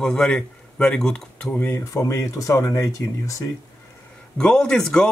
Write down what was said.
Was very, very good to me, for me in 2018, you see. Gold is gold.